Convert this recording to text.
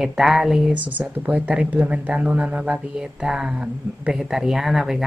Vegetales, o sea, tú puedes estar implementando una nueva dieta vegetariana, vegana.